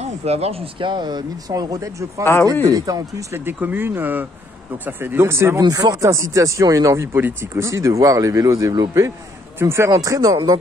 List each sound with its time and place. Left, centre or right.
0.7 s a man's voice: right
3.5 s speech: right
5.6 s a man's voice: right
7.1 s speech: right
7.6 s a man's voice: right
9.8 s a man's voice: right